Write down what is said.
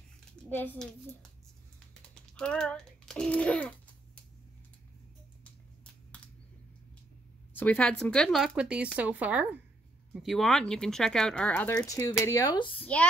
This is hard. So we've had some good luck with these so far. If you want, you can check out our other two videos. Yeah.